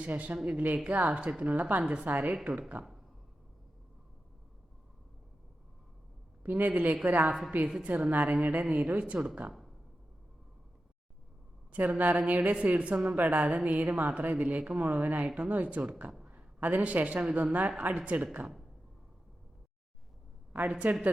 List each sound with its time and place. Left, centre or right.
0.0 s a woman's voice: right
1.5 s a woman's voice: right
2.4 s speech: right
6.4 s a woman's voice: right
9.1 s speech: centre
11.7 s a woman's voice: right
16.2 s a sound: right
17.3 s a woman's voice: right
20.7 s speech: right